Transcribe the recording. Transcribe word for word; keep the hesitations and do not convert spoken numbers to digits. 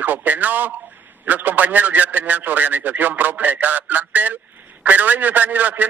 Dijo que no, los compañeros ya tenían su organización propia de cada plantel, pero ellos han ido haciendo